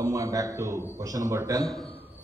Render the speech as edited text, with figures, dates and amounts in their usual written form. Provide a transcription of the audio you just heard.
Come back to question number 10.